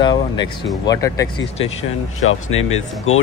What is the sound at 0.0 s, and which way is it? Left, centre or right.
Speech, centre.